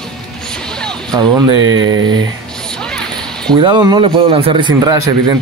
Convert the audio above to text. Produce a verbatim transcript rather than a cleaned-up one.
¿A dónde? Cuidado, no le puedo lanzar Rising Rush, evidentemente.